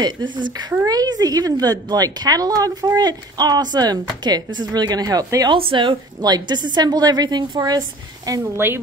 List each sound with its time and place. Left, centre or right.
0.0 s a woman's voice: right
5.5 s a woman's voice: right
6.3 s a woman's voice: right
8.3 s speech: right